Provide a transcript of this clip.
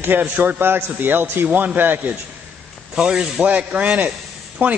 Cab short box with the LT1 package. Color is black granite.